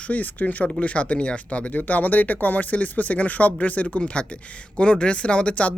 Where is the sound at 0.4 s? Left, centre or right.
Left.